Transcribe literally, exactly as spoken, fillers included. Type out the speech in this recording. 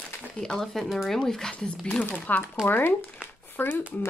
The elephant in the room, we've got this beautiful popcorn, fruit.